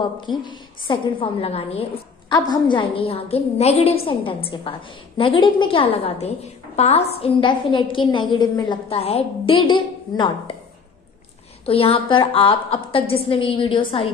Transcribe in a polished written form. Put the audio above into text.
Verb की second form लगानी है। अब हम जाएंगे यहाँ के नेगेटिव सेंटेंस के पास। नेगेटिव में क्या लगाते हैं? पास्ट इंडेफिनिट के नेगेटिव में लगता है did not. तो यहाँ पर आप अब तक जिसने मेरी वीडियो सारी